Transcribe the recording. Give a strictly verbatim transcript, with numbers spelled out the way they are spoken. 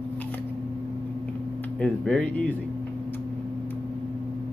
It is very easy.